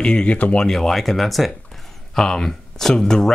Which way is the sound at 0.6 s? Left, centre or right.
Centre.